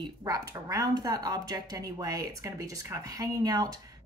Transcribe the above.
Wrapped around that object anyway. It's going to be just kind of hanging out.